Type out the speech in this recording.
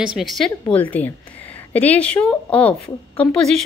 Mixture बोलते हैं। Ratio of composition.